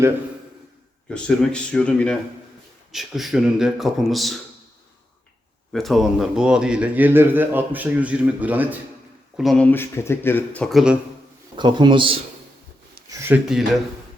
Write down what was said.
Göstermek istiyorum yine çıkış yönünde kapımız ve tavanlar bu haliyle. Yerleri de 60'a 120 granit kullanılmış, petekleri takılı. Kapımız şu şekliyle.